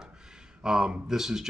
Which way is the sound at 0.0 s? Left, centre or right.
Centre.